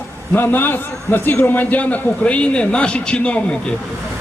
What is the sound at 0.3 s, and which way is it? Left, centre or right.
A man's voice, left.